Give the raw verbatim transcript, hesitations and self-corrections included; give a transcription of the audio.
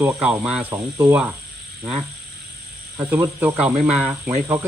ตัวเก่ามาสองตัวนะ ถ้าสมมติตัวเก่าไม่มาหวยเขาก็